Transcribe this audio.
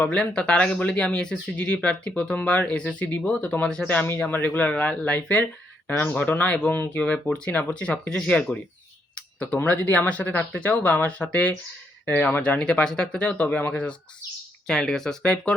Problem. তা তার আগে বলে দিই, আমি এসএসসি জিডি প্রার্থী, প্রথমবার এসএসসি দিব। তো তোমাদের সাথে আমি আমার রেগুলার লাইফের নানান ঘটনা এবং কীভাবে পড়ছি না পড়ছি সব কিছু শেয়ার করি। তো তোমরা যদি আমার সাথে থাকতে চাও বা আমার সাথে আমার জার্নিতে পাশে থাকতে চাও, তবে আমাকে চ্যানেলটিকে সাবস্ক্রাইব করো।